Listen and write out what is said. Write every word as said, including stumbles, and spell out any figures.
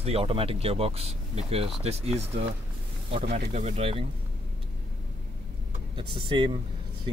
The automatic gearbox, because this is the automatic that we're driving. It's the same thing.